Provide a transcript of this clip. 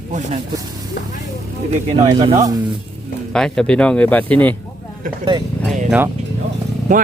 โอ้ยนั่นเล็กๆน้อยๆก่อนเนาะ ไปจ้ะพี่น้องเอ้ยบัดที่นี่ เนาะ.